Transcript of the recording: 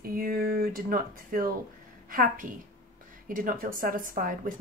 You did not feel happy. You did not feel satisfied with